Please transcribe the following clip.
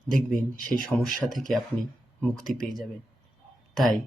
দেখবেন সেই সমস্যা থেকে আপনি মুক্তি পেয়ে যাবেন। তাই।